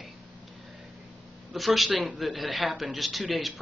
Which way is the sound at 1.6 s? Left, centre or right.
Centre.